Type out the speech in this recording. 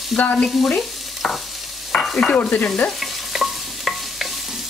ഗാർലിക്കും കൂടി ഇട്ട് കൊടുത്തിട്ടുണ്ട്.